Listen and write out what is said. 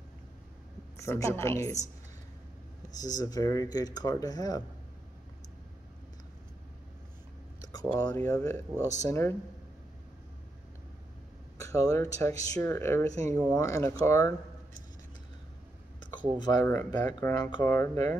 From Super Japanese. Nice. This is a very good card to have. The quality of it, well centered. Color, texture, everything you want in a card. The cool vibrant background card there.